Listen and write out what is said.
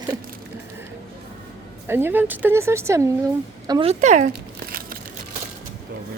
A nie wiem, czy te nie są ściemną. A może te?